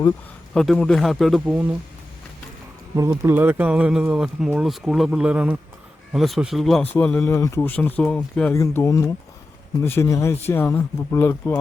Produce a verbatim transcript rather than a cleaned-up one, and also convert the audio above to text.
തട്ടിമുട്ടി ഹാപ്പിയായിട്ട് പോകുന്നു. ഇവിടുന്ന് പിള്ളേരൊക്കെ നടന്നു വരുന്നത് അതൊക്കെ മുകളിൽ സ്കൂളിലെ പിള്ളേരാണ്. നല്ല സ്പെഷ്യൽ ക്ലാസ്സോ അല്ലെങ്കിൽ ട്യൂഷൻസോ ഒക്കെ ആയിരിക്കും തോന്നുന്നു. ഇന്ന് ശനിയാഴ്ചയാണ്. അപ്പോൾ പിള്ളേർക്ക്.